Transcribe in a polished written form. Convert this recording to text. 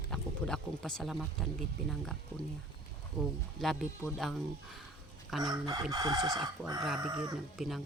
Ako pud akong pasalamatan gid pinangga ko niya. Ug labi pud ang kanang nag-influence sa ako, grabe gyud nagpinangga.